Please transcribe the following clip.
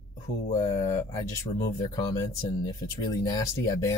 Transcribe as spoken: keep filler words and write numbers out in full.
who uh, I just remove their comments, and if it's really nasty, I ban.